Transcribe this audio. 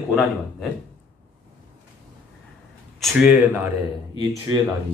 고난이 왔네. 주의 날에, 이 주의 날이.